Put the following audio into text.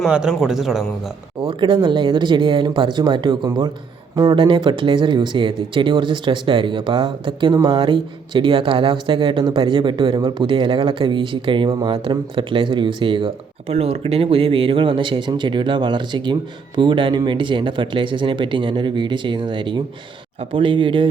മാത്രം കൊടുത്തു തുടങ്ങുക. ഓർക്കിഡ് എന്നല്ല, ഏതൊരു ചെടിയായാലും പറിച്ചു മാറ്റി വെക്കുമ്പോൾ നമ്മൾ ഉടനെ ഫെർട്ടിലൈസർ യൂസ് ചെയ്യരുത്. ചെടി കുറച്ച് സ്ട്രെസ്ഡ് ആയിരിക്കും. അപ്പോൾ അതൊക്കെ ഒന്ന് മാറി ചെടി ആ കാലാവസ്ഥയൊക്കെ ആയിട്ടൊന്ന് പരിചയപ്പെട്ട് വരുമ്പോൾ പുതിയ ഇലകളൊക്കെ വീശി കഴിയുമ്പോൾ മാത്രം ഫെർട്ടിലൈസർ യൂസ് ചെയ്യുക. അപ്പോൾ ഓർക്കിഡിന് പുതിയ വേരുകൾ വന്ന ശേഷം ചെടിയുടെ വളർച്ചയ്ക്കും പൂവിടാനും വേണ്ടി ചെയ്യേണ്ട ഫെർട്ടിലൈസേഴ്സിനെ പറ്റി ഞാനൊരു വീഡിയോ ചെയ്യുന്നതായിരിക്കും. അപ്പോൾ ഈ വീഡിയോ.